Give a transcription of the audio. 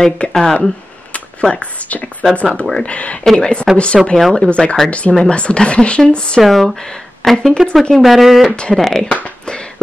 Like, flex checks, that's not the word. Anyways, I was so pale, it was like hard to see my muscle definition, so I think it's looking better today.